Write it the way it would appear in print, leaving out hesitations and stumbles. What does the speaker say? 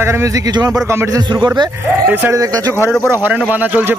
Music কিছুক্ষণ পরে competition শুরু করবে। এই সাইডে দেখতে পাচ্ছ ঘরের উপরে হরেনও বাঁধা চলছে।